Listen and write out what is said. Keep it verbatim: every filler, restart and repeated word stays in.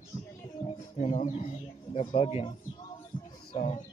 You know, they're bugging. So.